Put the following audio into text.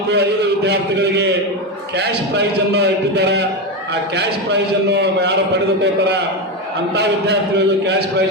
ಐದು ವಿದ್ಯಾರ್ಥಿಗಳಿಗೆ cash prize ಅನ್ನು ಇಟ್ಟಿದ್ದಾರೆ. ಆ ಕ್ಯಾಶ್ ಪ್ರೈಸ್ ಅನ್ನು ಯಾರು ಪಡೆದುಕೊಳ್ತಾರ, ಅಂತ ವಿದ್ಯಾರ್ಥಿಗಳಿಗೆ ಕ್ಯಾಶ್ ಪ್ರೈಸ್.